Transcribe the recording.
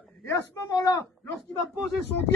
Et à ce moment-là, lorsqu'il va poser son pied,